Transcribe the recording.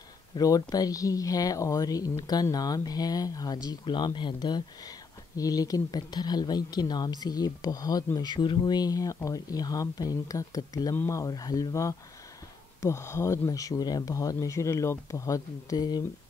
Road पर ही है और इनका नाम है हाजी ग़ुलाम हैदर। ये लेकिन पत्थर हलवाई के नाम से ये बहुत मशहूर हुए हैं और यहाँ पर इनका कतलम्मा और हलवा बहुत मशहूर है, बहुत मशहूर है। लोग बहुत।